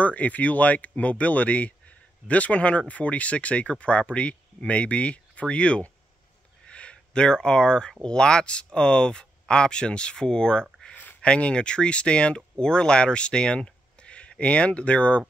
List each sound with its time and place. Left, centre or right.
0.0 s speech: left
6.6 s a sound: left
8.0 s speech: centre